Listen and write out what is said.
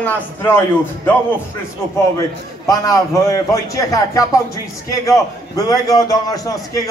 Zdrojów, domów przysłupowych, pana Wojciecha Kapałczyńskiego, byłego dolnośląskiego